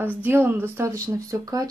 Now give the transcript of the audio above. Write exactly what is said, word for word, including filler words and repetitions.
Сделано достаточно все качественно.